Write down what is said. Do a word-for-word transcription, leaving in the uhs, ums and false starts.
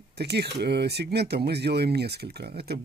Таких э, сегментов мы сделаем несколько. Это